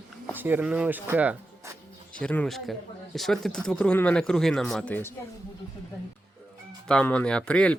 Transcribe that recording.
Чернушка. Чернушка. І що ти тут вокруг мене круги наматуєш? Там вони апрель.